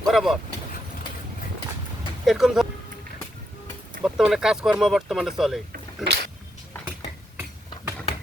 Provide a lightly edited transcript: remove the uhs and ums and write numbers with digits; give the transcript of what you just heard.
বরাবর এরকম বর্তমানে কাজকর্ম বর্তমানে চলে।